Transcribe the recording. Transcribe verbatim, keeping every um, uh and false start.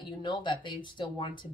You know that they still want to